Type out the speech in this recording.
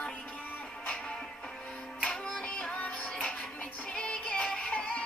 터무니없이 미치게 해.